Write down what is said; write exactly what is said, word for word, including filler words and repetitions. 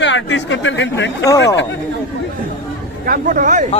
Artist করতে। Oh.